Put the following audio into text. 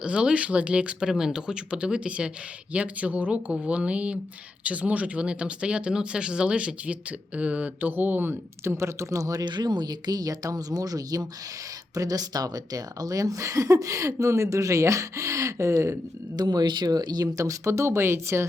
Залишила для експерименту. Хочу подивитися, як цього року вони, чи зможуть вони там стояти. Ну, це ж залежить від того температурного режиму, який я там зможу їм предоставити. Але, ну, не дуже я думаю, що їм там сподобається.